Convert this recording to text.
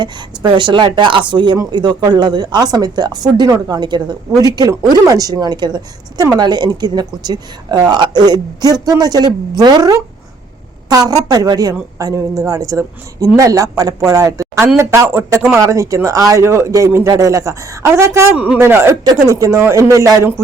സ്പെഷ്യലായിട്ട് അസൂയം ഇതൊക്കെ ഉള്ളത് ആ സമയത്ത് ഫുഡിനോട് കാണിക്കരുത്, ഒരിക്കലും ഒരു മനുഷ്യരും കാണിക്കരുത്. സത്യം പറഞ്ഞാൽ എനിക്കിതിനെക്കുറിച്ച് എതിർക്കെന്ന് വെച്ചാൽ വെറും തറ പരിപാടിയാണ് അനു ഇന്ന് കാണിച്ചത്. ഇന്നല്ല, പലപ്പോഴായിട്ട്. അന്നിട്ടാ ഒറ്റക്ക് മാറി നിൽക്കുന്ന ആ ഒരു ഗെയിമിന്റെ ഇടയിലൊക്കെ അതൊക്കെ പിന്നെ ഒറ്റക്ക് നിൽക്കുന്നു, എന്നെ എല്ലാവരും.